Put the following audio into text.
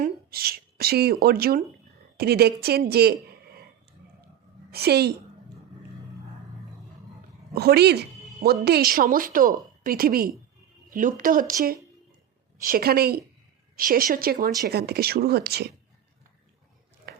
শ্রী অর্জুন তিনি দেখছেন যে সেই হরির মধ্যেই সমস্ত পৃথিবী লুপ্ত হচ্ছে, সেখানেই শেষ হচ্ছে এবং সেখান থেকে শুরু হচ্ছে।